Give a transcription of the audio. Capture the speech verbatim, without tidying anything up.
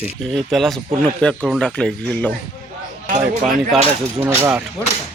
हे त्याला असं पूर्ण पॅक करून टाकलं ग्रिल लावून. काय पाणी काढायचं जुनं राठ.